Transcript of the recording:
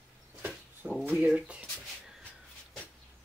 So weird.